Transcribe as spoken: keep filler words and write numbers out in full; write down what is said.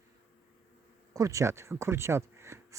Курчат, курчат.